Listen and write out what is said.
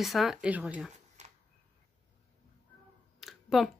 Ça et je reviens. Bon.